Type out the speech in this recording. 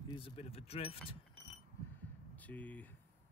Here's a bit of a drift to